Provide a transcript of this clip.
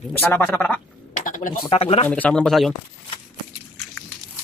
Naglalabasan na palaka. Magtatagulan na. May kasama ng basa yun.